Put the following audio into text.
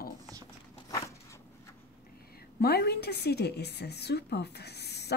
My Winter City is a soup of